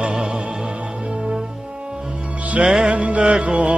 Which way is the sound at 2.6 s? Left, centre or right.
Right.